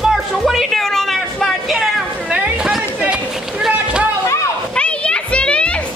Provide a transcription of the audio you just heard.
Marshall, what are you doing on that slide? Get out from there. I didn't say you're not tall enough. Hey, yes it is.